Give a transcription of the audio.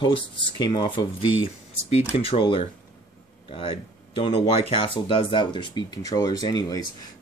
Posts came off of the speed controller. I don't know why Kastle does that with their speed controllers anyways.